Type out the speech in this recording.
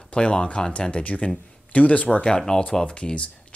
Play along content that you can do this workout in all 12 keys.